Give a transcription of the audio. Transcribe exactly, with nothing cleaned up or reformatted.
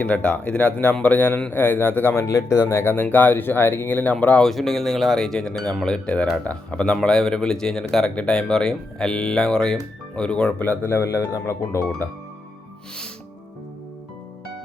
കേട്ടോ. ഇതിനകത്ത് നമ്പർ ഞാൻ ഏഹ്, ഇതിനകത്ത് കമൻറ്റിൽ ഇട്ട് തന്നേക്കാം. നിങ്ങൾക്ക് ആവശ്യം ആർക്കെങ്കിലും നമ്പർ ആവശ്യമുണ്ടെങ്കിൽ നിങ്ങൾ അറിയിച്ച് കഴിഞ്ഞിട്ടുണ്ടെങ്കിൽ നമ്മൾ ഇട്ട് തരാം കേട്ടോ. അപ്പം നമ്മളെ ഇവരെ വിളിച്ച് കഴിഞ്ഞിട്ട് കറക്റ്റ് ടൈം പറയും, എല്ലാം പറയും. ഒരു കുഴപ്പമില്ലാത്ത ലെവലിൽ അവർ നമ്മളെ കൊണ്ടുപോകും കേട്ടോ.